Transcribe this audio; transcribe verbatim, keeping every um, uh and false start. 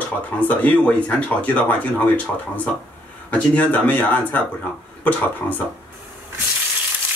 炒糖色，因为我以前炒鸡的话，经常会炒糖色。啊，今天咱们也按菜谱上不炒糖色。